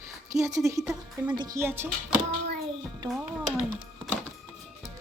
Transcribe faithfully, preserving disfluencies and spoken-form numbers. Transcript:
কি আছে দেখি তো, এর মধ্যে কি আছে? টয়।